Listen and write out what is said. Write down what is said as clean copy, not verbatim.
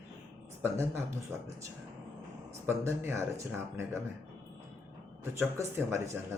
સ્પંદનમાં આપનું સ્વાગત છે. સ્પંદનની આ રચના આપને ગમે તો ચોક્કસથી અમારી ચેનલને.